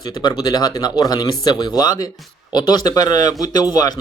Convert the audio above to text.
Тепер буде лягати на органи місцевої влади. Отож, тепер будьте уважні.